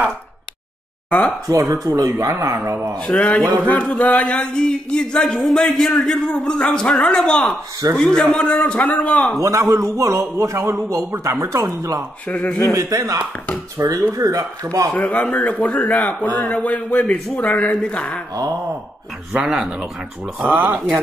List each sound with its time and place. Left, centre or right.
1.5 s a man's voice: right
3.0 s a sound: centre
8.4 s a man's voice: centre
9.4 s a man's voice: right
15.0 s a man's voice: left
19.3 s speech: centre
20.4 s speech: right